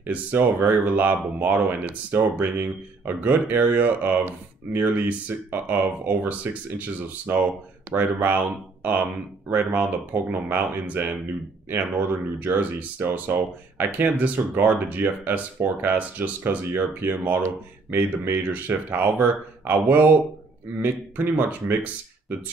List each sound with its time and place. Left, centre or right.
0.0 s speech: right
7.3 s speech: right
17.9 s speech: right